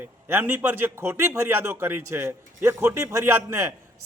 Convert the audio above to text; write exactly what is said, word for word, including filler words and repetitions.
એમની પર જે ખોટી ફરિયાદો કરી છે, એ ખોટી ફરિયાદને.